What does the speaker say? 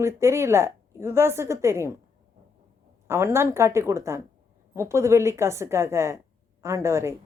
தெரியல, யூதாசுக்கு தெரியும். அவன்தான் காட்டி கொடுத்தான் 30 வெள்ளி காசுக்காக ஆண்டவரை.